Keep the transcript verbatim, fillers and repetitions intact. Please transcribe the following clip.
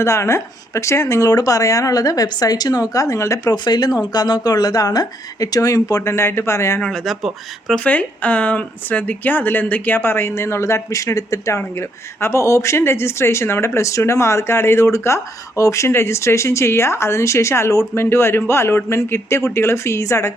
താണ്. പക്ഷേ നിങ്ങളോട് പറയാനുള്ളത് വെബ്സൈറ്റ് നോക്കുക, നിങ്ങളുടെ പ്രൊഫൈൽ നോക്കുക എന്നൊക്കെ ഉള്ളതാണ് ഏറ്റവും ഇമ്പോർട്ടന്റ് ആയിട്ട് പറയാനുള്ളത്. അപ്പോൾ പ്രൊഫൈൽ ശ്രദ്ധിക്കുക, അതിലെന്തൊക്കെയാണ് പറയുന്നതെന്നുള്ളത് അഡ്മിഷൻ എടുത്തിട്ടാണെങ്കിലും. അപ്പോൾ ഓപ്ഷൻ രജിസ്ട്രേഷൻ, നമ്മുടെ പ്ലസ് ടുവിന്റെ മാർക്ക് ആഡ് ചെയ്ത് കൊടുക്കുക, ഓപ്ഷൻ രജിസ്ട്രേഷൻ ചെയ്യുക. അതിനുശേഷം അലോട്ട്മെൻറ്റ് വരുമ്പോൾ അലോട്ട്മെൻറ്റ് കിട്ടിയ കുട്ടികൾ ഫീസ് അടക്കുക.